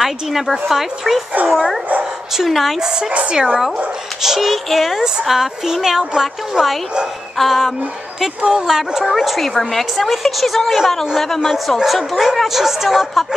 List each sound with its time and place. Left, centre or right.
0.0 s a woman's voice: centre
2.3 s a woman's voice: centre
2.8 s speech: centre
3.1 s speech: right
4.2 s a woman's voice: centre
7.3 s a woman's voice: centre
8.5 s a woman's voice: centre
11.4 s a woman's voice: centre